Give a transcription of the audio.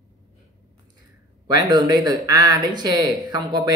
Quãng đường đi từ A đến C không qua B.